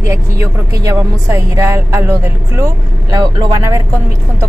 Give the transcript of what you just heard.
De aquí yo creo que ya vamos a ir a lo del club. Lo van a ver junto.